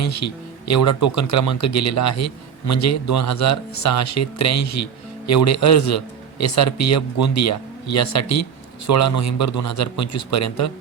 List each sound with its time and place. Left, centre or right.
0.0 s speech: left